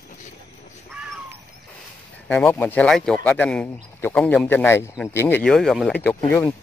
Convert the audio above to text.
Mai mốt mình sẽ lấy chuột ở trên chuột cống nhum trên này, mình chuyển về dưới rồi mình lấy chuột dưới.